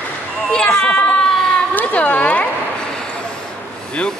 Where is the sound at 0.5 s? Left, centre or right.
Centre.